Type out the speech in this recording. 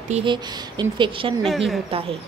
है, इन्फेक्शन नहीं होता है।